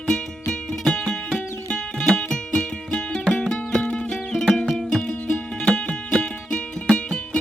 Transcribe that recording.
(no speech)